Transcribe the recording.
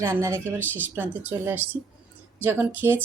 রান্নার একেবারে শেষ প্রান্তে চলে আসছি। যখন খেয়ে।